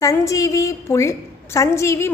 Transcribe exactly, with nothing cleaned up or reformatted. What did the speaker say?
Sanjeevi புல், Sanjeevi.